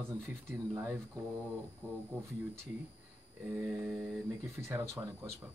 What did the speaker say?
2015 live ko VUT, ne ke feature Tshwane Gospel.